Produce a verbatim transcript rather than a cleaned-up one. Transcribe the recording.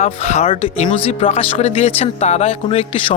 Heart emoji প্রকাশ করে দিয়েছেন। তারা কোনো একটি।